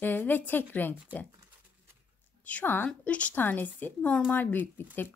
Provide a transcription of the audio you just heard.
Ve tek renkti. Şu an 3 tanesi normal büyüklükte.